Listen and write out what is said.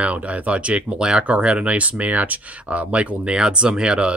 I thought Jake Malakar had a nice match. Michael Nadzam had a